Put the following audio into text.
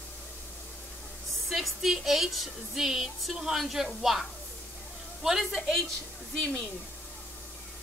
60 HZ 200 watts. What does the HZ mean?